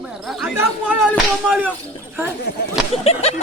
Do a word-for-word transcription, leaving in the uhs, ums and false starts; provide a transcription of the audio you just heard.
அதான் முதலாளி கோமாளியும்.